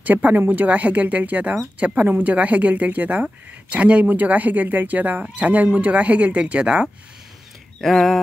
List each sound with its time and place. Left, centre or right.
0.0 s speech: right
7.8 s speech: centre